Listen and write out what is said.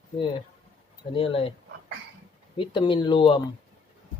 นี่ อันนี้อะไร วิตามินรวม